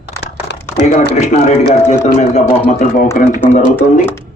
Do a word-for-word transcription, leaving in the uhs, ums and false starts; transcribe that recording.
తీగల కృష్ణారెడ్డి గారి చేతుల మీదుగా బహుమతులు బహుకరించడం జరుగుతుంది.